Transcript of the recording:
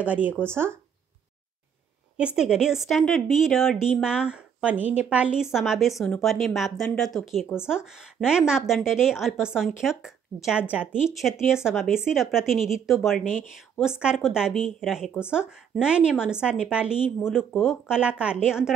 गरिएको छ। यस्तै गरी स्ट्यान्डर्ड बी र डीमा पनि नेपाली समावेश हुनुपर्ने मापदण्ड तोकिएको छ। नयाँ मापदण्डले अल्पसंख्यक, जात जाति, क्षेत्रीय समावेशी र प्रतिनिधित्व बढ्ने ओस्कारको दावी रहेको छ। नयाँ नियमअनुसार नेपाली मुलुकको कलाकारले।